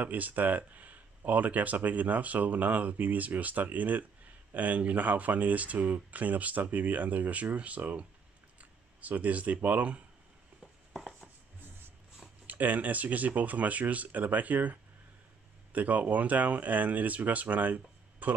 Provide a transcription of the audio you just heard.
Is that all the gaps are big enough so none of the BBs will stuck in it, and you know how fun it is to clean up stuck BB under your shoe. So this is the bottom, and as you can see, both of my shoes at the back here, they got worn down, and it is because when I put